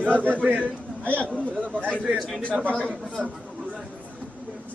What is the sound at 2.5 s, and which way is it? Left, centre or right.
Speech, right.